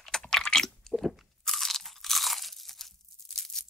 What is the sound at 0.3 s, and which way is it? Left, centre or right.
Squish, centre.